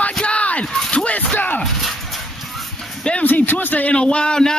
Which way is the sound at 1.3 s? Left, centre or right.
Left.